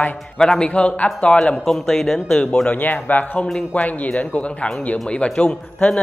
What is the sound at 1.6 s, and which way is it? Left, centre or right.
A man's voice, centre.